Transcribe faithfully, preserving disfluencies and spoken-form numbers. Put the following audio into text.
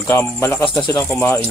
Pagka malakas na silang kumain.